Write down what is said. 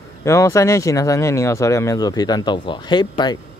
然后3000型的3022两边做皮蛋豆腐，黑白。